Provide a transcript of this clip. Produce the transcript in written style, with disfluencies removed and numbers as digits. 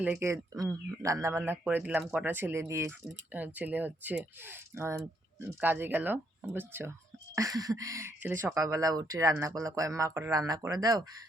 ছেলেকে রান্না বান্না করে দিলাম কটা, ছেলে দিয়ে ছেলে হচ্ছে কাজে গেল, বুঝছো। ছেলে সকালবেলা উঠে রান্না করলো, কয় মা কটা রান্না করে দাও।